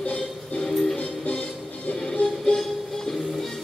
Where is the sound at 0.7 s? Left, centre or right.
Centre.